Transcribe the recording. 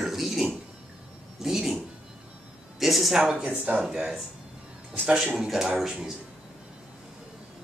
Leading. Leading. This is how it gets done, guys. Especially when you got Irish music.